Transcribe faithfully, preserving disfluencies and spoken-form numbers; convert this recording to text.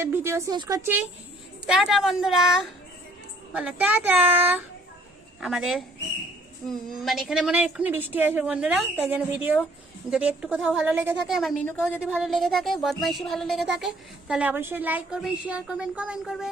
Video শেষ করছি। Tata বন্ধুরা, বলো টাটা। আমাদের মানে এখানে মনে হয় এক্ষুনি বৃষ্টি আসবে বন্ধুরা, তাই জন্য ভিডিও যদি একটু কোথাও ভালো লেগে থাকে, আমার মিনুকেও যদি ভালো লেগে থাকে, বদমাইশি ভালো লেগে থাকে, তাহলে অবশ্যই লাইক করবেন, শেয়ার করবেন, কমেন্ট করবেন।